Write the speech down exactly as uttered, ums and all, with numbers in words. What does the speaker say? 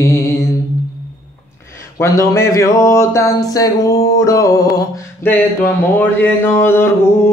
Cuando me vio tan seguro de tu amor lleno de orgullo.